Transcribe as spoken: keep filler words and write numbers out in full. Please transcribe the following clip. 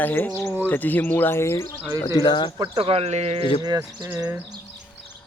आहे, त्याची ही मूळ आहे. तिला पट्ट काढले हे असे.